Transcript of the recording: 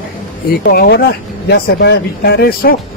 Y ahora ya se va a evitar eso.